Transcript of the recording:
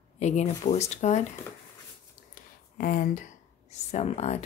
Again a postcard and some art.